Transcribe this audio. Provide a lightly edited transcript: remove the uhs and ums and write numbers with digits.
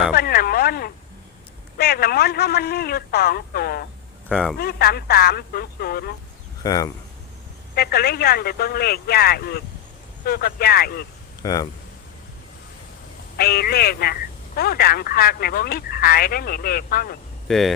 เพิ่นน้ำมนต์เลขน้ำมนต์เฮามันมีอยู่สองตัว ครับ มี3300 ครับ แต่ก็เลยย้อนไปเบิ่งเลขย่าอีกคู่กับย่าอีก ครับ ไอ้เลขน่ะโอ้ดังคักเนี่ยบ่มีขายได้นี่เลขเฮานี่ เจ้